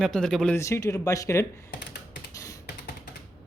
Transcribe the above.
আপনাদেরকে বলে দিচ্ছি, এটি 22 ক্যারেট।